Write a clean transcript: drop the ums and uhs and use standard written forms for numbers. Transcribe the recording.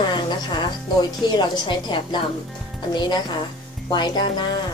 นางนะคะ โดยที่เราจะใช้แถบดำอันนี้นะคะ ไว้ด้านหน้า